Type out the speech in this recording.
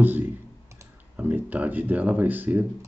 A metade dela vai ser